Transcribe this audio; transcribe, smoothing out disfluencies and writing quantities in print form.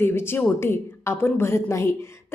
देवीची ओटी आपण भरत नाही.